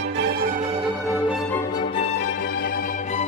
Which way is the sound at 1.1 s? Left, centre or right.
Centre.